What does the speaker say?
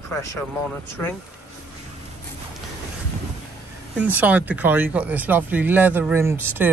Pressure monitoring. Inside the car you've got this lovely leather rimmed steering.